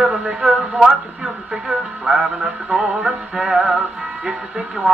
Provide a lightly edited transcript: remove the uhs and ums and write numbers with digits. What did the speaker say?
Little niggers, watch your cute figures climbing up the golden stairs. If you think you